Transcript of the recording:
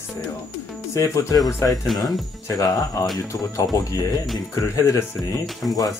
세이프 트래블 사이트는 제가 유튜브 더보기에 링크를 해드렸으니 참고하세요.